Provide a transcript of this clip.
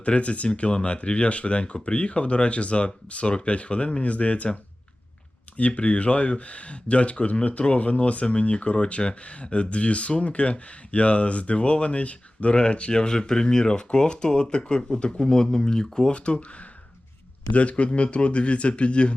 37 кілометрів. Я швиденько приїхав, до речі, за 45 хвилин, мені здається. І приїжджаю, дядько Дмитро виносить мені, коротше, дві сумки. Я здивований. До речі, я вже приміряв кофту, отаку модну мені кофту. Дядько Дмитро, дивіться, підігнав.